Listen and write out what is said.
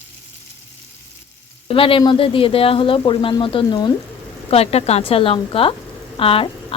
এবার এর মধ্যে দিয়ে দেওয়া হলো পরিমাণ মতো নুন, কয়েকটা কাঁচা লঙ্কা আর